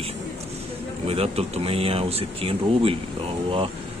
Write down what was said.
وده ب 360 روبل اللي هو.